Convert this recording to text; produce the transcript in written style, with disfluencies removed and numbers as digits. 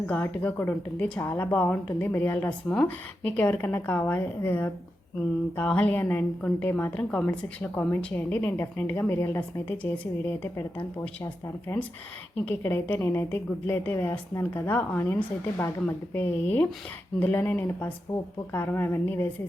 ఘాటుగా కూడా ఉంటుంది, చాలా బాగుంటుంది మిరియాల రసము. మీకు ఎవరికన్నా కావాలి అని అనుకుంటే మాత్రం కామెంట్ సెక్షన్లో కామెంట్ చేయండి. నేను డెఫినెట్గా మిరియాల రసం అయితే చేసి వీడియో అయితే పెడతాను, పోస్ట్ చేస్తాను ఫ్రెండ్స్. ఇంక ఇక్కడైతే నేనైతే గుడ్లు అయితే వేస్తున్నాను కదా, ఆనియన్స్ అయితే బాగా మగ్గిపోయాయి. ఇందులోనే నేను పసుపు, ఉప్పు, కారం అవన్నీ వేసి.